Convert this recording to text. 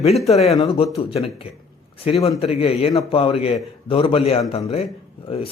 ಬೀಳ್ತಾರೆ ಅನ್ನೋದು ಗೊತ್ತು ಜನಕ್ಕೆ. ಸಿರಿವಂತರಿಗೆ ಏನಪ್ಪ ಅವರಿಗೆ ದೌರ್ಬಲ್ಯ ಅಂತಂದರೆ.